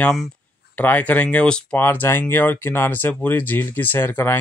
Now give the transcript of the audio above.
हम ट्राई करेंगे उस पार जाएंगे और किनारे से पूरी झील की सैर कराएंगे।